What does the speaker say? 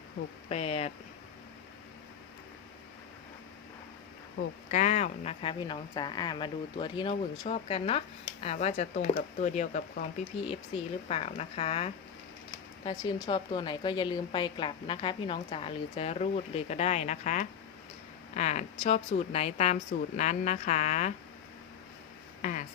68 69นะคะ พี่น้องจ๋ามาดูตัวที่น้องหวึงชอบกันเนาะว่าจะตรงกับตัวเดียวกับของพี่พี่ FC หรือเปล่านะคะ ถ้าชื่นชอบตัวไหนก็อย่าลืมไปกลับนะคะ พี่น้องจ๋าหรือจะรูดเลยก็ได้นะคะ ชอบสูตรไหนตามสูตรนั้นนะคะ